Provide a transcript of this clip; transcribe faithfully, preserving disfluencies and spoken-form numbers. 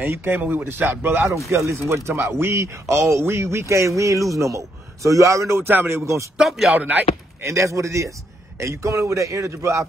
And you came over here with the shot, brother. I don't care. Listen what you're talking about. We all we we can't we ain't losing no more. So you already know what time it is. We're gonna stump y'all tonight, and that's what it is. And you coming in with that energy, bro. I